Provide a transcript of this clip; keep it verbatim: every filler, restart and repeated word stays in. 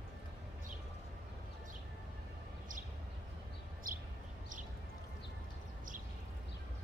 (no speech)